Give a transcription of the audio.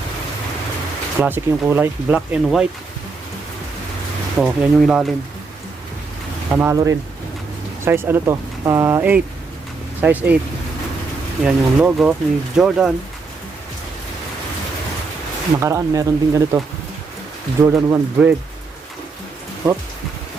Classic yung kulay, black and white. Oh, yan yung ilalim. Panalo rin. Size ano to? 8. Size 8. Yan yung logo ni Jordan. Nakaraan meron din ganito. Jordan 1 Bred. Hop.